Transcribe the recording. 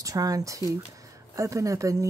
Trying to open up a new